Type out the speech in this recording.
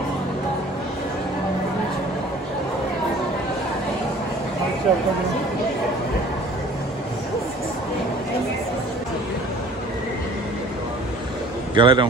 Galera, é um